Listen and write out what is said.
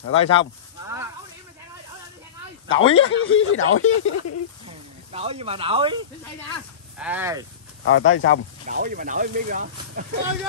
Rồi tay xong. Đổi đổi. Đổi gì mà đổi. Ê. Rồi tay xong. Đổi gì mà đổi không biết rồi.